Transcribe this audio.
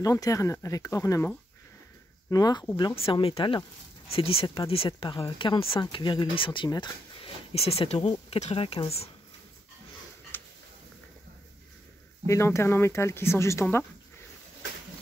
Lanterne avec ornement, noir ou blanc, c'est en métal. C'est 17 par 17 par 45,8 cm et c'est 7,95 €. Les lanternes en métal qui sont juste en bas.